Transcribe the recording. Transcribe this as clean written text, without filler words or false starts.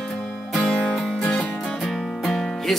His